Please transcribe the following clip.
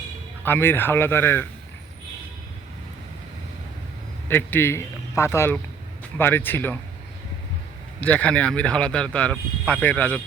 আমির হাওলাদারের একটি পাতাল বাড়ি ছিল, যেখানে আমির হাওলাদার তার পাপের রাজত্ব।